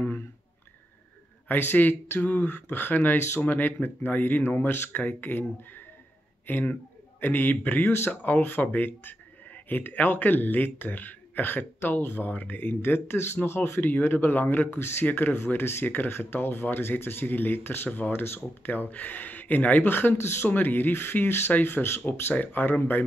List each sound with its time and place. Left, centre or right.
1.5 s speech: left